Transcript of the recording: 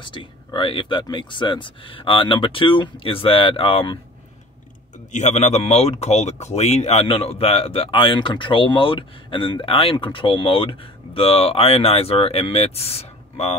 Right, if that makes sense. Number two is that you have another mode called the clean, the iron control mode. And in the iron control mode, the ionizer emits